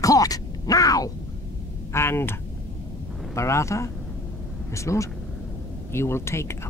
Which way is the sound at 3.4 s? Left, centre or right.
Left.